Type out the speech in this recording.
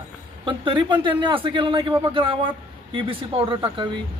पण तरी पण त्यांनी असं केलं नाही की बाबा गावात EBC powder टाकावी.